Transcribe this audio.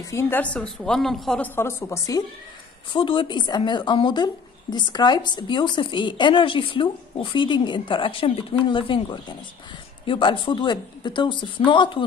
شايفين درس صغنن خالص خالص وبسيط. Food web is a model describes، بيوصف إيه؟ Energy flow و feeding interaction between living organisms. يبقى ال food web بتوصف نقط.